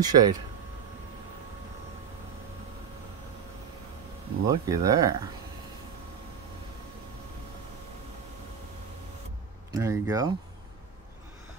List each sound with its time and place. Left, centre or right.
0.0 s speech: centre
4.5 s speech: centre
9.7 s speech: centre